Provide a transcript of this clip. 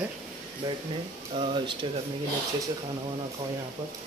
बैठने स्टे करने के लिए अच्छे से खाना वाना खाओ यहाँ पर।